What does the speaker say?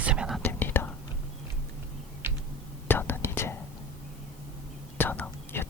있으면 안 됩니다. 저는 이제 전업.